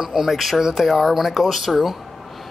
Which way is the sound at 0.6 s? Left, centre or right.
Centre.